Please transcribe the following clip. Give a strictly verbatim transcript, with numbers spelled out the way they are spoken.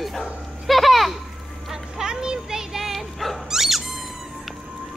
I'm coming, Zayden.